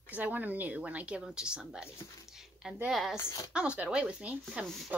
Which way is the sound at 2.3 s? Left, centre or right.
Centre.